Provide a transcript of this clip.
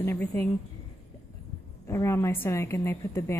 And everything around my stomach, and they put the band.